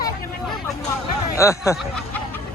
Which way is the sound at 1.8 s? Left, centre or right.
Centre.